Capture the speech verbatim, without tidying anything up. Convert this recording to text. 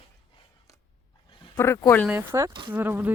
Прикольний ефект. Зараз буду.